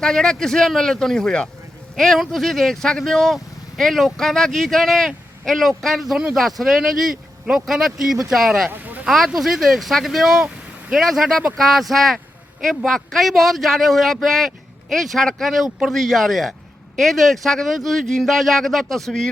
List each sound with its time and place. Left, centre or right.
0.0 s speech: centre
8.7 s a sound: right
9.0 s speech: centre